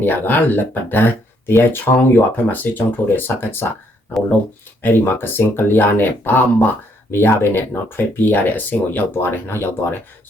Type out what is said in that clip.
နေရာကလက်ပဒန်းတရားချောင်းရွာဖက်မှာစစ်ကြောင်းထိုးတဲ့စကစအလုံးအဲ့ဒီမှာကစင်ကလျာနဲ့ဘာမှမရဘဲနဲ့နော်ထွက်ပြေးရတဲ့အဆင့်ကိုရောက်သွားတယ်နော်ရောက်သွားတယ်။